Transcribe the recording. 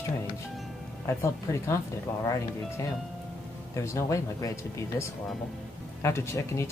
Strange. I felt pretty confident while writing the exam. There was no way my grades would be this horrible. After checking each